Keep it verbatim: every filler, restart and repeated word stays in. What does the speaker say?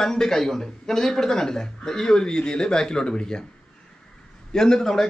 രണ്ട് കൈ കൊണ്ട് കണ്ടില്ലേ, ഈ പിടുത്തം കണ്ടില്ലേ, ഈ ഒരു രീതിയിൽ ബാക്കിലോട്ട് പിടിക്കാം. എന്നിട്ട് നമ്മുടെ